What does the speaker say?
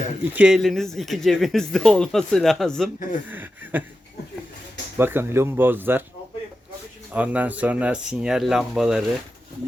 İki eliniz iki cebinizde olması lazım. Bakın lumbozlar. Ondan sonra sinyal lambaları.